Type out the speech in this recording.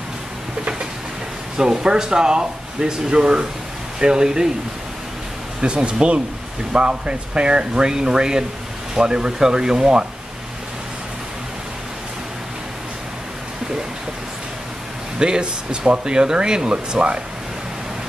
So first off, this is your LED. This one's blue. You can buy them transparent, green, red, whatever color you want. This is what the other end looks like.